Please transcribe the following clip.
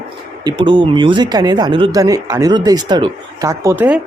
ఇప్పుడు మ్యూజిక్ అనేది అనిరుద్ధ ఇస్తాడు. కాకపోతే.